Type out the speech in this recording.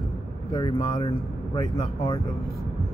Very modern, right in the heart of